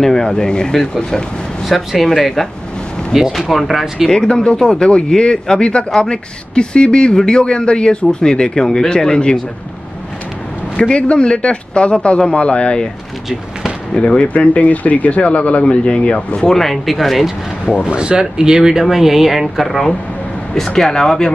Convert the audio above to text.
में आ जाएंगे। बिल्कुल सर, सब सेम रहेगा। ये इसकी कॉन्ट्रास्ट की बॉटम आएगी। एकदम दोस्तों देखो, ये अभी तक आपने किसी भी वीडियो के अंदर ये सूट्स नहीं देखे होंगे, चैलेंजिंग, बिल्कुल नहीं सर क्योंकि एकदम लेटेस्ट ताज़ा ताज़ा माल आया है जी। ये देखो, ये प्रिंटिंग इस तरीके से अलग अलग मिल जाएंगी आप लोगों को। 490 का रेंज। 490। सर ये वीडियो मैं यहीं एंड कर रहा हूँ। इसके अलावा भी।